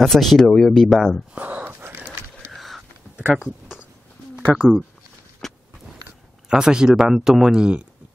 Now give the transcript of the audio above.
朝昼及び晩。各朝昼晩ともに。